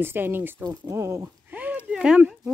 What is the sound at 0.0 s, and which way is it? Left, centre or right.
Speech, right.